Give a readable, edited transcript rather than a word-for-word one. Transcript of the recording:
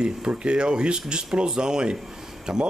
porque é o risco de explosão aí, tá bom?